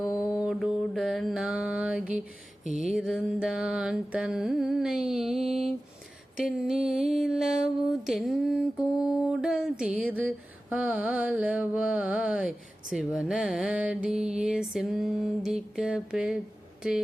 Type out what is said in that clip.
ோடுடனாகி இருந்தான் தன்னை தென்னிலவு தென்கூடல் திரு ஆலவாய் சிவனடியே சிந்திக்க பெற்றே.